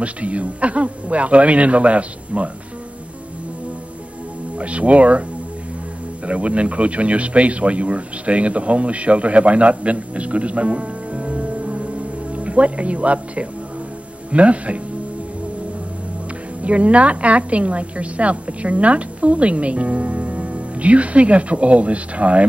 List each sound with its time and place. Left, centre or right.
0.0 s a woman's voice: right
4.6 s a woman's voice: right
6.2 s a woman's voice: right
16.6 s a woman's voice: right